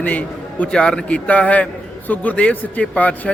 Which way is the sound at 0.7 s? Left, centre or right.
Centre.